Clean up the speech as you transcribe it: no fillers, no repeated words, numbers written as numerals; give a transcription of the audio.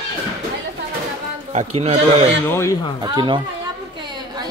Ahí lo estaba lavando. Aquí no se puede. No, hija. Aquí no. Allá porque